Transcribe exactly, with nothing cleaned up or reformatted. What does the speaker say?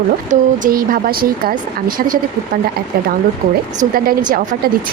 তো যেই ভাবা সেই কাজ, আমি সাথে সাথে ফুডপান্ডা অ্যাপটা ডাউনলোড করে সুলতান ডাইনের যে অফারটা দিচ্ছে।